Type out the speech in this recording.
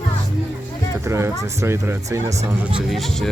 Te stroje tradycyjne są rzeczywiście.